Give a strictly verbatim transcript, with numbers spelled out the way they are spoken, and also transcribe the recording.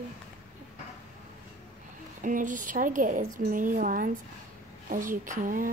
And then just try to get as many lines as you can.